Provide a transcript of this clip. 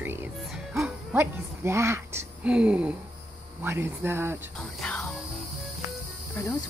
What is that? What is that? Oh no. Are those